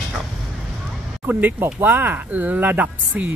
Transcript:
ครับ คุณนิกบอกว่าระดับ 4